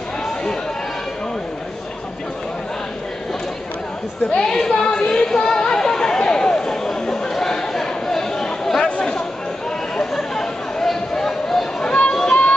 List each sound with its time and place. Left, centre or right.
4.4 s chatter: centre
10.1 s chatter: centre
11.8 s a sound: left